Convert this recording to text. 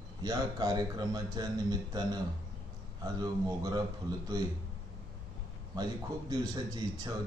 या कार्यक्रमाच्या निमित्तानं हा जो मोगरा फुलतोय, माझी खूप दिवसाची इच्छा होती.